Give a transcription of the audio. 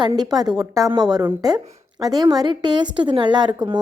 கண்டிப்பாக அது ஒட்டாமல் வரும்ன்ட்டு. அதே மாதிரி டேஸ்ட் இது நல்லா இருக்குமோ.